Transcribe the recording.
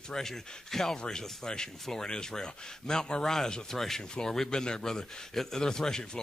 Threshing. Calvary's a threshing floor in Israel. Mount Moriah is a threshing floor. We've been there, brother. They're threshing floor.